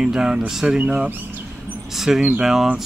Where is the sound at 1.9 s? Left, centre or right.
Centre.